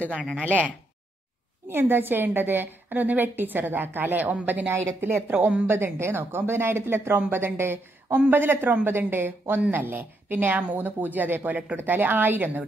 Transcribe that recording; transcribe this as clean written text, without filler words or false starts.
കാണണം അല്ലേ? ഇനി എന്താ ചെയ്യേണ്ടത്? അതൊന്ന് വെട്ടി ചെറുതാക്കാം അല്ലേ? 9,000-ൽ എത്ര 9 ഉണ്ട് നോക്കും. 9,000-ൽ എത്ര 9 ഉണ്ട്? 9-ൽ എത്ര 9 ഉണ്ട്? 1 അല്ലേ? പിന്നെ ആ 3 0 അതേപോലെ ഇട്ടുകൊടുത്താൽ 1000 എന്ന്.